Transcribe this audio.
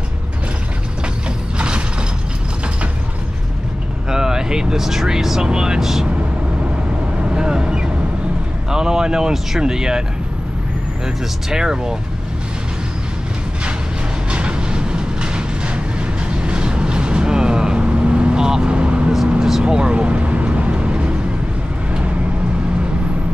I hate this tree so much. I don't know why no one's trimmed it yet. This is terrible. Awful. This is just horrible.